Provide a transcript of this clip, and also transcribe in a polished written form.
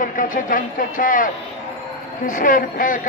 কাছে জানতে চায়, কিসের ফ্যাক?